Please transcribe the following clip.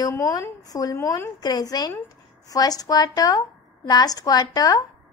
New moon, full moon, crescent, first quarter, last quarter.